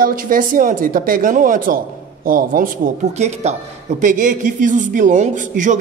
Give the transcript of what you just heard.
Ela tivesse antes, ele tá pegando antes, ó. Ó, vamos supor, por que que tá? Eu peguei aqui, fiz os bilongos e joguei.